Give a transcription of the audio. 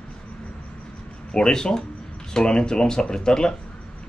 Por eso solamente vamos a apretarla.